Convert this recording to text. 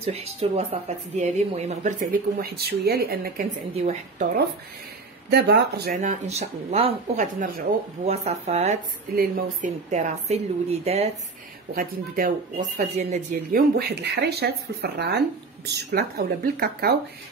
توحشتوا الوصفات ديالي. المهم غبرت عليكم واحد شوية لأن كانت عندي واحد الظروف. دابا رجعنا ان شاء الله وغادي نرجعوا بوصفات للموسم الدراسي للوليدات، وغادي نبداو الوصفة ديالنا ديال اليوم بواحد الحريشات في الفران بالشوكولاط اولا بالكاكاو.